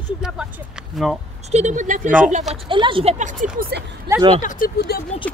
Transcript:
J'ouvre la voiture. Non. Je te demande la clé, j'ouvre la voiture. Et là, je vais partir pousser. Là, je vais partir pour de bon. Tu